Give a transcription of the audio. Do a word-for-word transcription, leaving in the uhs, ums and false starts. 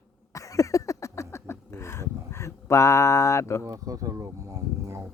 ห้าสิบโลขนาด ปาด เพราะว่าเขาถล่มมองเงา